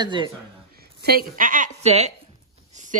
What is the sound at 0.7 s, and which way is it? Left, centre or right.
A woman's voice, right.